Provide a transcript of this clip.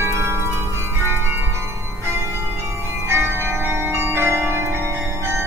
(no speech)